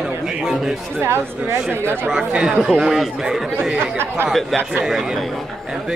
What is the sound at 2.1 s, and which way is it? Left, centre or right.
Speech, centre.